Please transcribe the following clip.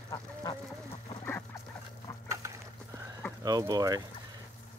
Oh boy.